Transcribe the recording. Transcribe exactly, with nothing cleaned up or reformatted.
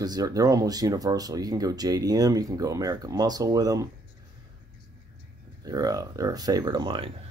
Because they're, they're almost universal. You can go J D M, you can go American Muscle with them. They're, uh, they're a favorite of mine.